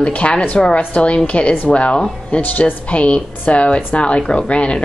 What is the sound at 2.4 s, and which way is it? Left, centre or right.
A woman's voice, left.